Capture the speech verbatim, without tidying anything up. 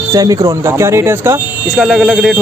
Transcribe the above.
सेमीक्रॉन का क्या रेट है इसका? इसका अलग अलग रेट।